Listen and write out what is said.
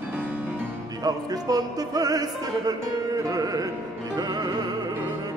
Die ausgespannte feste Lehre, die